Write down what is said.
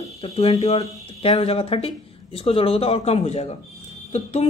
तो 20 और 10 हो जाएगा 30, इसको जोड़ोगे तो और कम हो जाएगा। तो तुम।